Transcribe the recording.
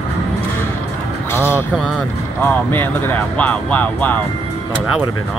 Oh, come on. Oh, man, look at that. Wow, wow, wow. Oh, that would have been